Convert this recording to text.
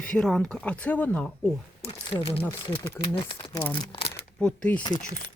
Фіранка, а це вона, о, оце вона все-таки Нестван. По 1100.